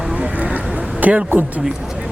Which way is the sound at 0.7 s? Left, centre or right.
Right.